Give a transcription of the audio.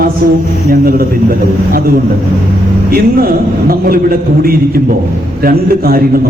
വിശ്വാസവും ഞങ്ങളുടെ പിൻബലവും. അതുകൊണ്ട് ഇന്ന് നമ്മളിവിടെ കൂടിയിരിക്കുമ്പോൾ രണ്ട് കാര്യങ്ങൾ.